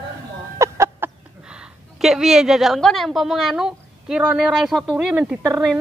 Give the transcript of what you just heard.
Gek piye jajal? Engko nek umpama nganu kirane ora iso turu ya men diterne.